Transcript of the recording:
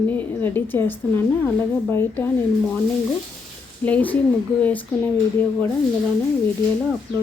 Ready చేస్తున్నాను. అలాగే బయట నేను మార్నింగ్ లేచి ముగ్గు వేసుకునే వీడియో కూడా ఇందులోనే వీడియోలో అప్లోడ్.